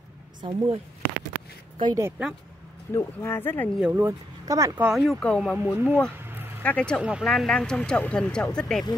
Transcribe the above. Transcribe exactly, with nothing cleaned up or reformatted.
sáu mươi. Cây đẹp lắm, nụ hoa rất là nhiều luôn. Các bạn có nhu cầu mà muốn mua các cái chậu ngọc lan đang trong chậu, thuần chậu rất đẹp như